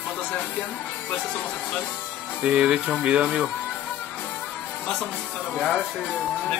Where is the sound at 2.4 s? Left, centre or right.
Centre.